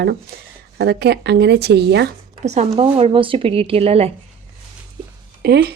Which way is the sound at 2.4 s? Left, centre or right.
Right.